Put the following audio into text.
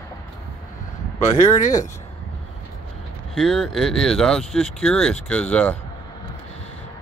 But here it is. Here it is. I was just curious because